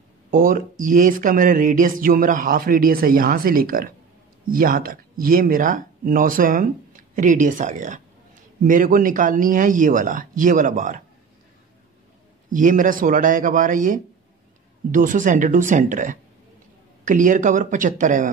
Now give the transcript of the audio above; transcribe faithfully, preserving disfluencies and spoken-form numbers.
और ये इसका मेरा रेडियस, जो मेरा हाफ रेडियस है यहाँ से लेकर यहाँ तक, ये मेरा नौ सौ M M radius आ गया। मेरे को निकालनी है ये वाला, ये वाला बार, ये मेरा सोलह डाया का बार है, ये दो सौ centre to centre है, क्लियर कवर पचहत्तर एम एम।